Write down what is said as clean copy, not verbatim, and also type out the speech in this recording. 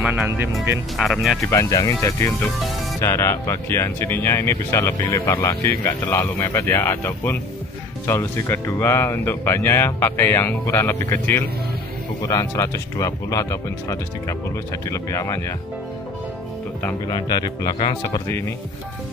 Nanti mungkin armnya dipanjangin, jadi untuk jarak bagian sininya ini bisa lebih lebar lagi, nggak terlalu mepet ya. Ataupun solusi kedua untuk bannya pakai yang ukuran lebih kecil, ukuran 120 ataupun 130, jadi lebih aman ya. Untuk tampilan dari belakang seperti ini.